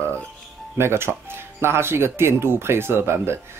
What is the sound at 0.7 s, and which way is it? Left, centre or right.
Speech, right.